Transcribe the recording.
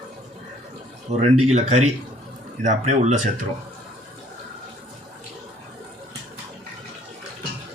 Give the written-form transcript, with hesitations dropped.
ஒரு 2 கிலோ கறி இதை அப்படியே உள்ளே சேர்த்துருவோம்.